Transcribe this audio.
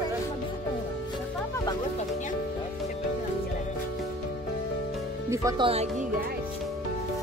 Apa bagus bajunya. Di foto lagi guys.